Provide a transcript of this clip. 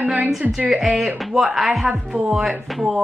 I'm going to do a what I have bought for